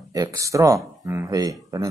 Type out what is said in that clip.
X tiraw? Hei kan.